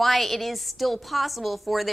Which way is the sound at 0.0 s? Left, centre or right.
Centre.